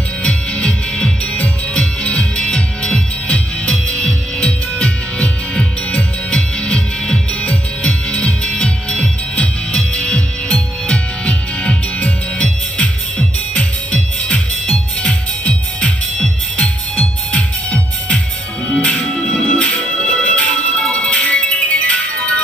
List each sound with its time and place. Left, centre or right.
0.2 s music: left